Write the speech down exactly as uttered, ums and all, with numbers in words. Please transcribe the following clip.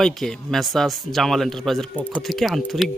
সবাইকে মেসার্স জামাল এন্টারপ্রাইজের পক্ষ থেকে আন্তরিক।